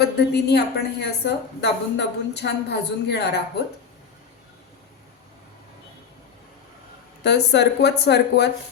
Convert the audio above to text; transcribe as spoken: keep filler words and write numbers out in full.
पद्धतीने आपण हे असं दाबून दाबून छान भाजून घेणार आहोत. तर सरकवत सरकवत.